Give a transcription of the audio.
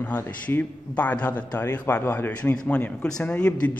هذا الشيء بعد هذا التاريخ، بعد 21/8 من كل سنة يبدي.